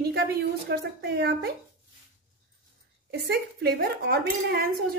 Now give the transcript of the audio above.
चीनी का भी यूज कर सकते हैं यहाँ पे, इससे फ्लेवर और भी इनहेंस हो।